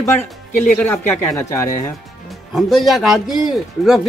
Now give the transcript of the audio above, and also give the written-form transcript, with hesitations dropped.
के लेकर आप क्या कहना चाह रहे हैं? हम तो यह कहा कि।